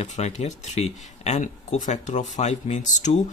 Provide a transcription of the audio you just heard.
Left right here 3, and cofactor of 5 means 2.